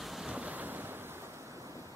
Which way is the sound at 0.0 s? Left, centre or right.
Centre.